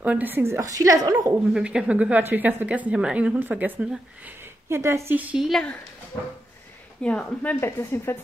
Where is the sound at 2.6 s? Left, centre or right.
Right.